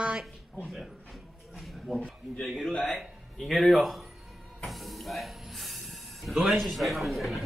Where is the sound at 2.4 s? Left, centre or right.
Centre.